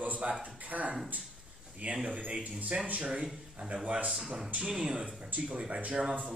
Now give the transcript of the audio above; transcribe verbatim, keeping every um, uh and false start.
Goes back to Kant at the end of the eighteenth century, and that was continued particularly by German